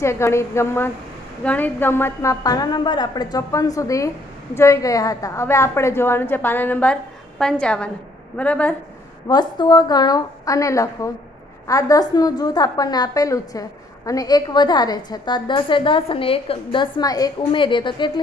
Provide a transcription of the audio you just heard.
છે ગણિત ગમ્મત. ગણિત ગમ્મતમાં પાના નંબર આપણે 54 સુધી જોઈ ગયા હતા. હવે આપણે જોવાનું છે પાના નંબર 55, બરાબર? વસ્તુઓ ગણો અને લખો. આ 10નું જૂથ આપણને આપેલું છે અને એક વધારે છે, તો આ 10એ 10 અને એક 10માં એક ઉમેરીએ તો કેટલી?